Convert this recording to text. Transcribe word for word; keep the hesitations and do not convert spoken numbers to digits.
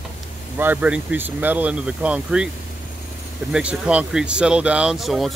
Vibrating piece of metal into the concrete. It makes the concrete settle down, so once